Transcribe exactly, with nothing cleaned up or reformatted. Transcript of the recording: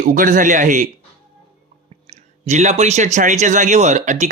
उघड झाले आहे. जिल्हा परिषद शाळेच्या जागेवर अति.